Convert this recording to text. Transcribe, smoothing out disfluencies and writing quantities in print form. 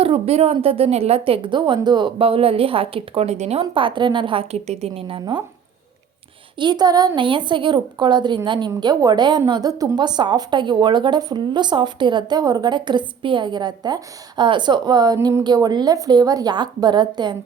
ರುಬ್ಬಿರೋ ಅಂಥದ್ದನ್ನೆಲ್ಲ ತೆಗೆದು ಒಂದು ಬೌಲಲ್ಲಿ ಹಾಕಿಟ್ಕೊಂಡಿದ್ದೀನಿ, ಒಂದು ಪಾತ್ರೆನಲ್ಲಿ ಹಾಕಿಟ್ಟಿದ್ದೀನಿ ನಾನು. ಈ ಥರ ನಯಸ್ಸಾಗಿ ರುಬ್ಕೊಳ್ಳೋದ್ರಿಂದ ನಿಮಗೆ ವಡೆ ಅನ್ನೋದು ತುಂಬ ಸಾಫ್ಟಾಗಿ, ಒಳಗಡೆ ಫುಲ್ಲು ಸಾಫ್ಟ್ ಇರುತ್ತೆ, ಹೊರಗಡೆ ಕ್ರಿಸ್ಪಿಯಾಗಿರುತ್ತೆ. ಸೊ ನಿಮಗೆ ಒಳ್ಳೆ ಫ್ಲೇವರ್ ಯಾಕೆ ಬರುತ್ತೆ ಅಂತ.